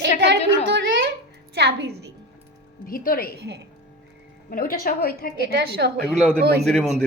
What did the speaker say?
এটার ভিতরে চাবির রিং। ভিতরে? হ্যাঁ। মানে ওইটা সহই থাকে? এটা সহ। এগুলো ওদের মন্দিরে মন্দিরে।